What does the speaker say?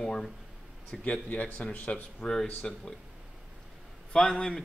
Form to get the x-intercepts very simply. Finally,